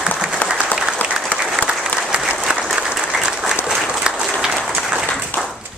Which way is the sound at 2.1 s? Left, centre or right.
Right.